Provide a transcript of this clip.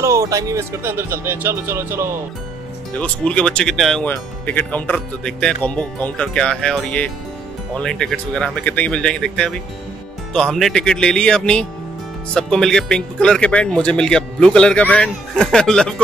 चलो टाइम नहीं वेस्ट करते, अंदर चलते हैं। चलो चलो चलो। देखो स्कूल के बच्चे कितने आए हुए हैं। टिकट काउंटर तो देखते हैं, कॉम्बो काउंटर क्या है और ये ऑनलाइन टिकट्स वगैरह हमें कितने की मिल जाएंगी देखते हैं अभी। तो हमने टिकट ले ली है अपनी, सबको मिल गया पिंक कलर के बैंड, मुझे मिल गया ब्लू कलर का बैंड, लव को।